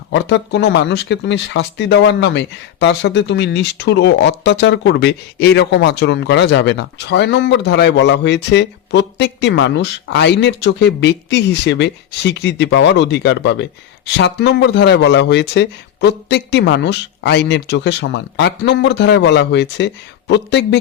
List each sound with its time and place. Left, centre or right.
0.1 s speech: left